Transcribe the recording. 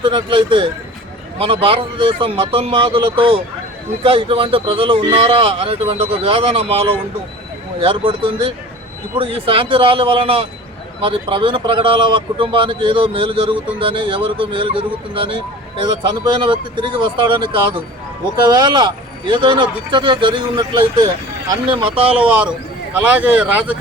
చెప్పినట్లయితే మన భారతదేశం మతోన్మాదులతో ఇంకా ఇటువంటి ప్రజలు ఉన్నారా అనేటువంటి ఒక వేదన మాలో ఏర్పడుతుంది. ఇప్పుడు ఈ శాంతి ర్యాలీ వలన మరి ప్రవీణ్ పగడాల కుటుంబానికి ఏదో మేలు జరుగుతుందని, ఎవరికో మేలు జరుగుతుందని, లేదా చనిపోయిన వ్యక్తి తిరిగి వస్తాడని కాదు. ఒకవేళ ఏదైనా దుశ్చర్య జరిగి ఉన్నట్లయితే అన్ని మతాల వారు, అలాగే రాజకీయ